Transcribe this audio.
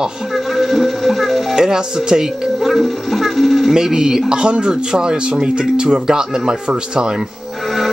It has to take maybe 100 tries for me to have gotten it my first time.